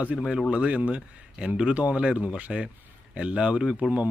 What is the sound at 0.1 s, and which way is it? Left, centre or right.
Speech, centre.